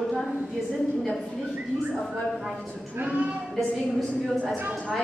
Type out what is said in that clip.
Wir sind in der Pflicht, dies erfolgreich zu tun. Und deswegen müssen wir uns als Partei